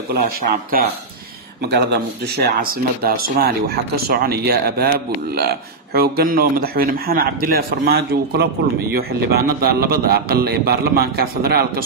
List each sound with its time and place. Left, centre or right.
0.1 s speech: right
5.9 s speech: right